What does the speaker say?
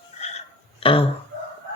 อ้าว